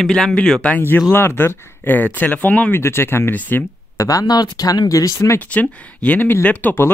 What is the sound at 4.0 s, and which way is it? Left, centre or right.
Speech, left.